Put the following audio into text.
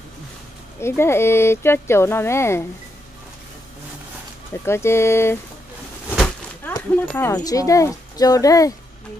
Ý đây cho chỗ nó mẹ. Có chứ. Chỉ đây, chỗ đây.